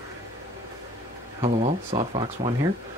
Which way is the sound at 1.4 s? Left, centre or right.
Centre.